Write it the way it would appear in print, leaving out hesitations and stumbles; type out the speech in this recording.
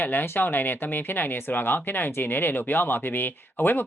လမ်းလျှောက်နိုင်တဲ့သမင်ဖြစ်နိုင်တယ်ဆိုတာကဖြစ်နိုင်ခြေနည်းတယ်လို့ပြောရမှာဖြစ်ပြီးအဝတ်မ